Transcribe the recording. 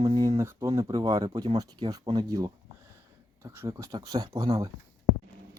Мені ніхто не приварить, потім аж тільки аж в понеділок. Так що якось так, все, погнали.